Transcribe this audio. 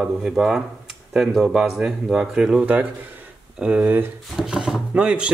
Chyba. Ten do bazy, do akrylu, tak? No i